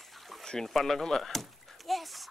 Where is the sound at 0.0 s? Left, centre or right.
Centre.